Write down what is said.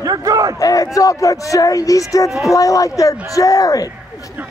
You're good. It's all good, Shane. These kids play like they're Jared.